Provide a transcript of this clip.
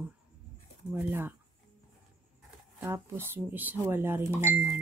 Wala. Tapos yung isa wala rin laman.